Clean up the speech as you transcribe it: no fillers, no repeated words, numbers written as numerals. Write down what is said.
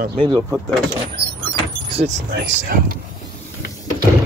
Maybe I'll put those on because it's nice out.